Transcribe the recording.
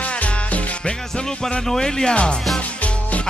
Venga, salud para Noelia.